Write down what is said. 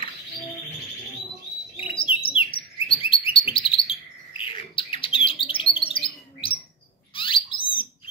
(no speech)